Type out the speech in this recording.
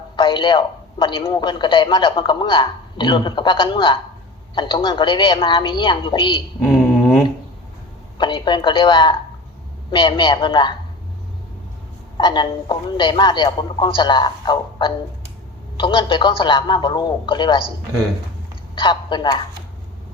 ไปแล้วบัดนี้หมู่เพิ่นก็ได้มาแล้วเพิ่นก็เมื่อได้รถเพิ่นก็พากันเมื่ออันทงเงินก็เลยแวะมาหาแม่เฮียงอยู่พี่ อืม บัดนี้เพิ่นก็เลยว่า แม่แม่เพิ่นว่า อันนั้นผมได้มาแล้วผมไปกองสลากเอาอันทงเงินไปกองสลากมาบ่ลูกก็เลยว่าสิ เออ ครับเพิ่นว่า